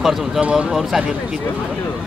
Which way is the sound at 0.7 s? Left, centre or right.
Centre.